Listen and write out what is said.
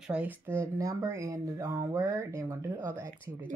Trace the number in the word. Then we're going to do the other activities.